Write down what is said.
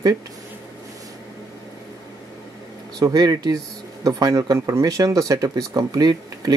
It. So here it is, the final confirmation, the setup is complete. Click.